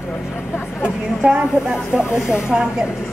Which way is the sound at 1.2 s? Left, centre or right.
Centre.